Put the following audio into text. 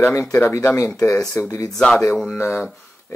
Veramente rapidamente se utilizzate un